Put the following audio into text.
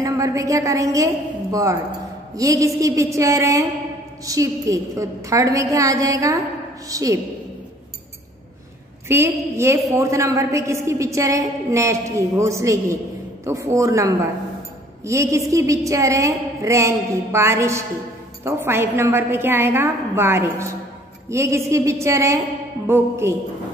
Number पे क्या करेंगे? बर्ड। ये किसकी पिक्चर है? शिप की, तो थर्ड में क्या आ जाएगा? शिप। फिर ये फोर्थ नंबर पे किसकी पिक्चर है? नेस्ट की, घोंसले की, तो 4 नंबर। ये किसकी पिक्चर है? रेन की, बारिश की, तो 5 नंबर पे क्या आएगा? बारिश। ये किसकी पिक्चर है? बुक की।